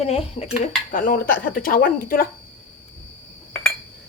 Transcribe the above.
Ni nak kira Kak Noh letak satu cawan gitulah.